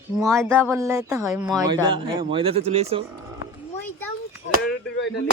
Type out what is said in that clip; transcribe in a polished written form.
ময়দা বললে তো হয়, ময়দা। হ্যাঁ, ময়দাতে চলে এসো।